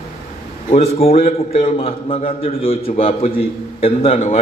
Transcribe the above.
ഒരു സ്കൂളിലെ കുട്ടികൾ മഹാത്മാഗാന്ധിയോട് ചോദിച്ചു, ബാപ്പുജി എന്താണ്,